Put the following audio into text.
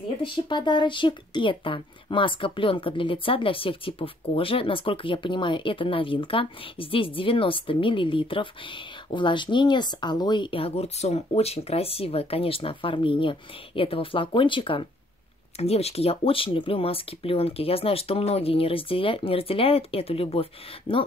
Следующий подарочек – это маска-пленка для лица для всех типов кожи. Насколько я понимаю, это новинка. Здесь 90 мл. Увлажнение с алоэ и огурцом. Очень красивое, конечно, оформление этого флакончика. Девочки, я очень люблю маски-пленки. Я знаю, что многие не разделяют эту любовь, но